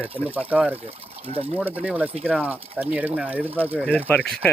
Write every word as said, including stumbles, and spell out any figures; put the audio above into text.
ரொம்ப பக்காவாக இருக்குது. இந்த மூடத்துலேயும் இவ்வளோ சீக்கிரம் தண்ணி எடுக்கணும் நான் எதிர்பார்க்கவே இல்லை. எதிர்பார்க்கல.